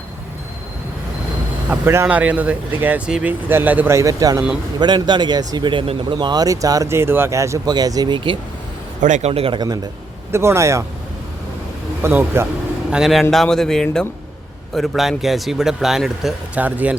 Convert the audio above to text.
അപ്പോഴാണ് അറിയുന്നത് ഇത് KSEB ഇതല്ല, ഇത് പ്രൈവറ്റ് ആണെന്നും ഇവിടെ എന്താണ് KSEBയുടെ എന്നും. നമ്മൾ മാറി ചാർജ് ചെയ്തു, ആ ക്യാഷ് ഇപ്പോൾ KSEBക്ക് അവിടെ അക്കൗണ്ട് കിടക്കുന്നുണ്ട്. ഇത് പോണായോ? അപ്പോൾ നോക്കുക. അങ്ങനെ രണ്ടാമത് വീണ്ടും ഒരു പ്ലാൻ KSEBയുടെ പ്ലാൻ എടുത്ത് ചാർജ് ചെയ്യാൻ.